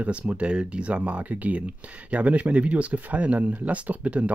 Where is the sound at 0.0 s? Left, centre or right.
Right.